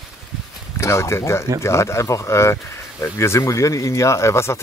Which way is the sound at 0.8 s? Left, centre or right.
Left.